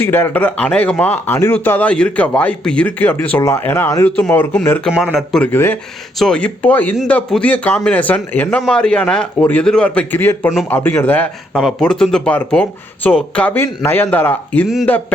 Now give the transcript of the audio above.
Director அநேகமாக அனிருத்தா தான் இருக்க வாய்ப்பு இருக்குது அப்படின்னு சொல்லலாம். ஏன்னா அனிருத்தும் அவருக்கும் நெருக்கமான நட்பு இருக்குது. ஸோ இப்போ இந்த புதிய காம்பினேஷன் என்ன மாதிரியான ஒரு எதிர்பார்ப்பை கிரியேட் பண்ணும் அப்படிங்கிறத நம்ம பொறுத்திருந்து பார்ப்போம். ஸோ கவின் நயன்தாரா இந்த